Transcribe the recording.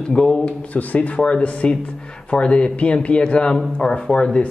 Go to sit for the PMP exam or for the